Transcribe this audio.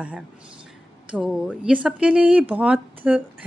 है। तो ये सबके लिए ही बहुत।